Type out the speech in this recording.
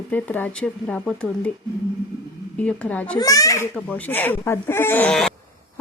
విపరీత రాజయోగం రాబోతుంది. ఈ యొక్క రాజయోగంతో వీరి యొక్క భవిష్యత్తు అద్భుతంగా ఉంటుంది.